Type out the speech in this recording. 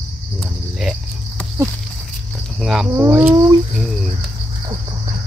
นั่นแหละ งามกว่า อุ้ย เออ